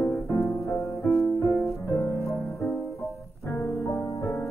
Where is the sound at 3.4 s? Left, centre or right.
Left.